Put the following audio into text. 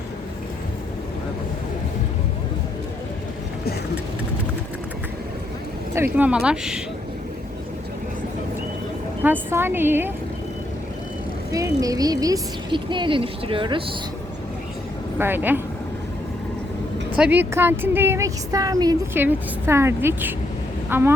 Tabii ki mamalar. Hastaneyi bir nevi biz pikniğe dönüştürüyoruz. Böyle. Tabii kantinde yemek ister miydik? Evet isterdik. Ama